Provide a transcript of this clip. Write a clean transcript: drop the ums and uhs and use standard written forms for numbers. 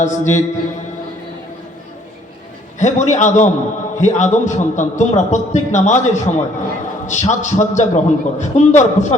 মসজিদ। হে বনি আদম, হে আদম সন্তান, তোমরা প্রত্যেক নামাজের সময় সাজসজ্জা গ্রহণ করো, সুন্দর পোশাক।